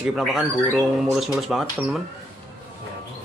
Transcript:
Segi penampakan burung mulus-mulus banget teman-teman.